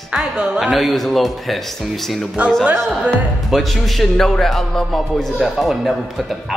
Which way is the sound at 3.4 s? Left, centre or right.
Centre.